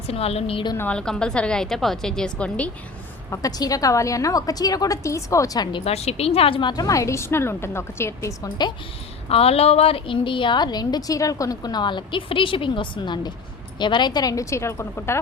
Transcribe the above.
వాళ్ళు, నీడ్ ఉన్న వాళ్ళు కంపల్సరీగా అయితే పర్చేజ్ చేసుకోండి. ఒక చీర కావాలి అన్నా ఒక చీర కూడా తీసుకోవచ్చండి. But shipping charge మాత్రం అడిషనల్ ఉంటుంది. ఒక చీర తీసుకుంటే ఆల్ ఓవర్ ఇండియా రెండు చీరలు కొనుక్కున్న వాళ్ళకి ఫ్రీ షిప్పింగ్ వస్తుందండి. ఎవరైతే రెండు చీరలు కొనుక్కుంటారో.